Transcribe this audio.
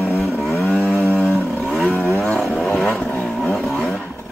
(no speech)